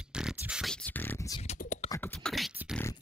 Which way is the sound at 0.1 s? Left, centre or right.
Centre.